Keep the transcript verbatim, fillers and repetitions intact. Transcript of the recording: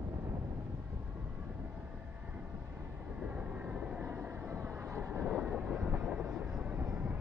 (no speech)